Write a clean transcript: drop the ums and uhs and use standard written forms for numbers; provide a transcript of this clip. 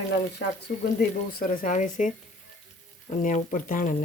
કારેલાનું શાક સુગંધ બહુ સરસ આવે છે અને આ ઉપર ધાણા.